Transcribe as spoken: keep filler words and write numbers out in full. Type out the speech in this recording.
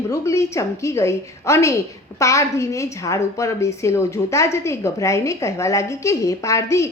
મૃગલી ચમકી ગઈ અને પારધીને ઝાડ ઉપર બેસેલો જોતા જ તે ગભરાઈને કહેવા લાગી કે હે પારધી.